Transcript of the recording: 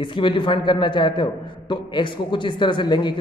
इसकी value find करना चाहते हो तो x को कुछ इस तरह से लेंगे।